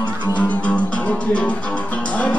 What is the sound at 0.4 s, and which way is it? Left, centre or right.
Music, centre.